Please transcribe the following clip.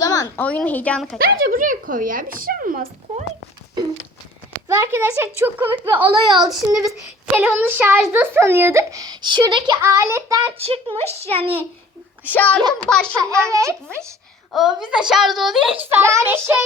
Zaman oyun heyecanı kaçar. Bence buraya koy ya. Bir şey olmaz. Koy. Ve arkadaşlar, çok komik bir olay oldu. Şimdi biz telefonu şarjda sanıyorduk. Şuradaki aletten çıkmış yani. Şarjın başından çıkmış. O biz de şarj oldu 2 saat. Yani şey.